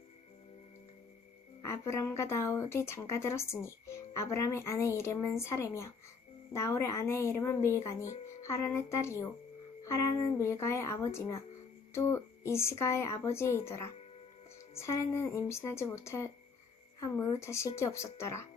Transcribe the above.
아브람과 나홀이 장가들었으니 아브람의 아내 이름은 사래며 나홀의 아내 이름은 밀가니 하란의 딸이요 하란은 밀가의 아버지며 또 이스가의 아버지이더라. 사래는 임신하지 못함으로 자식이 없었더라.